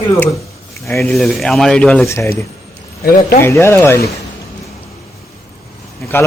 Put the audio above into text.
ID আমার ID ভালো লাগছে, আইডি। এটা একটা। আইডি আর ওয়াই লিখ কালো।